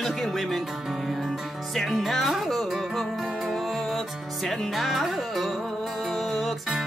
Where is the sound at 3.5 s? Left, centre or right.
Centre.